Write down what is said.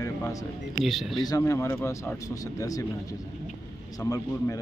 मेरे पास है। जी सर। उड़ीसा में हमारे पास 887 ब्रांचेज हैं। संबलपुर मेरा।